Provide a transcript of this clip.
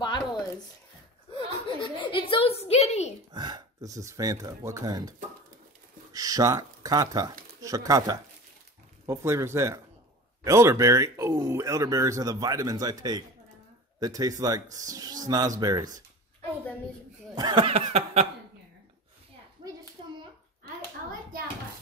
Bottle is. It's so skinny. This is Fanta. What kind? Shakata. Shakata. What flavor is that? Elderberry. Oh, elderberries are the vitamins I take. That taste like snozberries. Oh, then these are good. Yeah, wait, there's still more. I like that one.